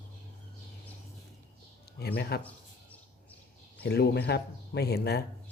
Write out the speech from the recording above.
เห็นไหมครับ เห็นรูไหมครับ ไม่เห็นนะ